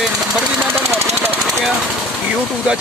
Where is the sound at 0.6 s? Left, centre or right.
Right.